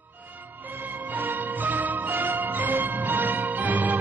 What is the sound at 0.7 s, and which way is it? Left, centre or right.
Music, right.